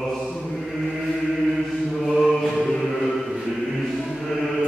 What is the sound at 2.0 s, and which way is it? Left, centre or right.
Mantra, centre.